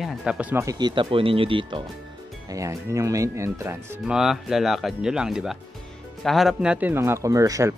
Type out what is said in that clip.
Ayan, tapos makikita po ninyo dito. Ayan, yun yung main entrance. Malalakad nyo lang, di ba? Sa harap natin, mga commercial.